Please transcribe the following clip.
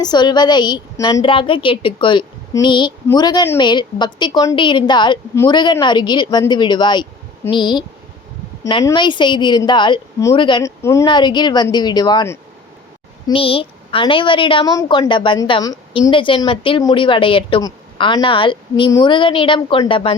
சொல்வதை நன்றாக கேட்டுக்கொள். நீ முருகன் மேல் பக்தி கொண்டு இருந்தால் முருகன் அருகில் வந்து விடுவாய். நீ நன்மை செய்திருந்தால் முருகன் உன் அருகில் வந்து விடுவான். நீ அனைவரிடமும் கொண்ட பந்தம் இந்த ஜென்மத்தில் முடிவடையட்டும். ஆனால் நீ முருகனிடம் கொண்ட.